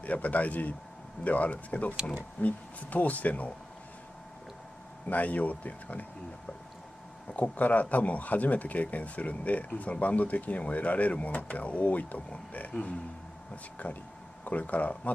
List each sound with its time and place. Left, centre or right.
0.0 s speech: left
5.1 s speech: left
7.3 s speech: left
13.8 s speech: left